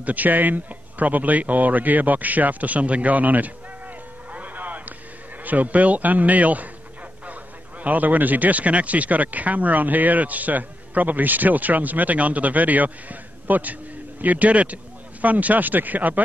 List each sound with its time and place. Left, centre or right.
0.0 s a man's voice: right
7.8 s a man's voice: right